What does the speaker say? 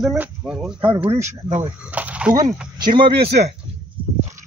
Ме? Бар ғой. Кәне, көрейікші, давай. Бүгін 25-і.